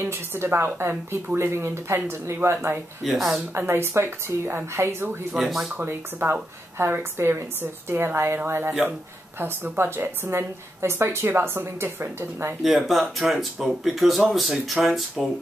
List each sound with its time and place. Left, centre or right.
0.0 s a woman's voice: right
3.0 s speech: centre
3.5 s a woman's voice: right
5.4 s speech: centre
5.9 s a woman's voice: right
8.6 s a woman's voice: right
12.6 s speech: centre